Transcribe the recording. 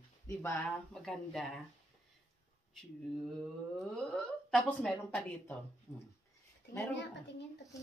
Diba? Maganda. Choo. Tapos meron pa dito. Meron Patingin nga, pa. Patingin, patingin.